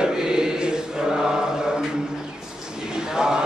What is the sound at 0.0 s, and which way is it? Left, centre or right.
Chant, centre.